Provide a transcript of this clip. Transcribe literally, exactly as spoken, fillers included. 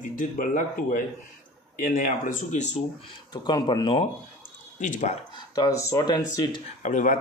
વિદ્યુત બળ લાગતું હોય એને આપણે શું કહીશું? તો કણ પરનો વીજભાર. તો આ short and sweet આપણે વાત.